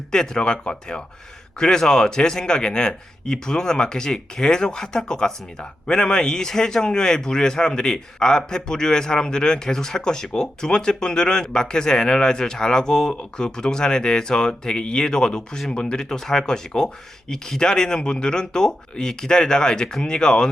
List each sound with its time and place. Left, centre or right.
0.1 s speech: centre